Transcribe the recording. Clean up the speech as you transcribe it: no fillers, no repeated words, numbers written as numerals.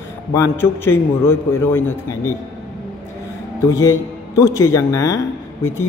បានជោគជ័យ100%នៅថ្ងៃនេះ។ ទោះជាយ៉ាងណា វិធី